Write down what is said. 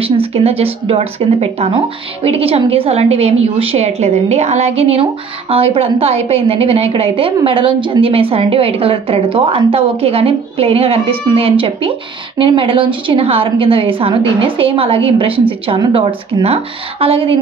కింద just dots కింద పెట్టాను. వీటికి చమ్కీస్ అలాంటివి ఏమి యూజ్ చేయట్లేదండి. అలాగే నేను ఇప్పుడు అంతా అయిపోయిందండి. వినాయకుడు అయితే మెడలో జంధ్యం వేసానండి వైట్ కలర్ థ్రెడ్తో. అంతా ఓకే కానీ ప్లెయిన్గా కనిపిస్తుంది అని చెప్పి నేను మెడలోంచి చిన్న హారం కింద వేసాను దీన్ని. సేమ్ అలాగే ఇంప్రెషన్స్ ఇచ్చాను డాట్స్ కింద. అలాగే దీని